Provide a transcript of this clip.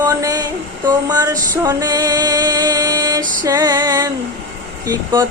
মনে তোমার শনে শ্যাম কি।